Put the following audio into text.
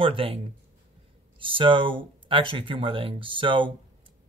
More thing. So, actually a few more things. So,